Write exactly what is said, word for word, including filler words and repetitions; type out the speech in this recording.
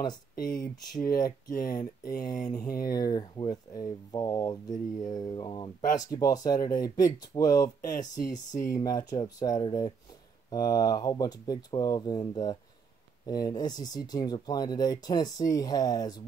Honest Abe checking in here with a Vol video on Basketball Saturday, Big twelve S E C matchup Saturday. Uh, a whole bunch of Big twelve and, uh, and S E C teams are playing today. Tennessee has